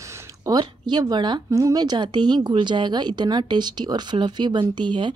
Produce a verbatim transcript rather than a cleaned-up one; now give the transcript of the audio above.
और ये वड़ा मुंह में जाते ही घुल जाएगा, इतना टेस्टी और फ्लफ़ी बनती है।